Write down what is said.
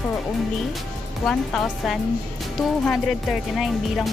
For only 1,239 bilang.